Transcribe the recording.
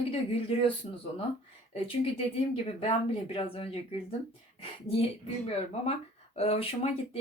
Gidiyor, güldürüyorsunuz onu. Çünkü dediğim gibi ben bile biraz önce güldüm. Niye bilmiyorum ama hoşuma gitti.